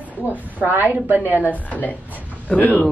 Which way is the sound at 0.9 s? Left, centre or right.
Right.